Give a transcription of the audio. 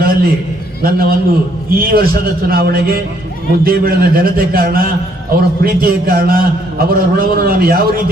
ನನ್ನ ಒಂದು ಈ ವರ್ಷದ ಚುನಾವಣೆಗೆ ಮುದ್ದೇಬಿಹಾಳದ ಜನತೆ ಕಾರಣ, ಅವರ ಪ್ರೀತಿಯ ಕಾರಣ, ಅವರ ಋಣವನ್ನು ನಾನು ಯಾವ ರೀತಿ.